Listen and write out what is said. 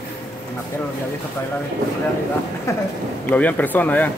En la tele lo había visto para la realidad. Lo vi en persona ya.